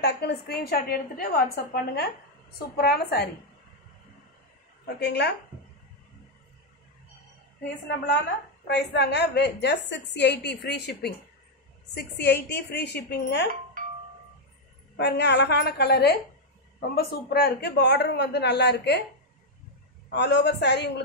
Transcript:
டக்குன்னு ஸ்க்ரீன்ஷாட் எடுத்துகிட்டு வாட்ஸ்அப் பண்ணுங்கள். சூப்பரான saree. ஓகேங்களா? ரீசனபிளான ப்ரைஸ் தாங்க. Just 680 free shipping. 680 free ஷிப்பிங்க. பாருங்கள், அழகான கலரு, ரொம்ப சூப்பராக இருக்குது. பார்டரும் வந்து நல்லா இருக்குது. All over saree உங்களுக்கு.